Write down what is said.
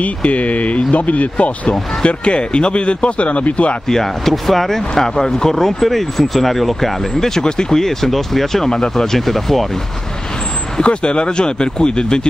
I nobili del posto, perché i nobili del posto erano abituati a truffare, a corrompere il funzionario locale, invece questi qui, essendo austriaci, hanno mandato la gente da fuori. E questa è la ragione per cui del